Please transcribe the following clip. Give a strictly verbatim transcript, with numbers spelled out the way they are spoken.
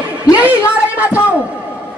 यही लडाईँमा छौँ।